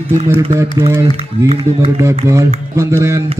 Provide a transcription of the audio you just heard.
വീണ്ടും ഒരു dot ball, വീണ്ടും ഒരു ഡോട്ട് ബോൾ. പന്തെറിയാൻ.